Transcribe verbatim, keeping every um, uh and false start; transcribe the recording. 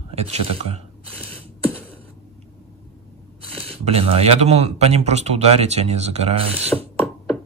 Это что такое? Блин, а я думал, по ним просто ударить, они загораются.